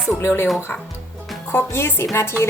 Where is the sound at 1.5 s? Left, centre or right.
Left.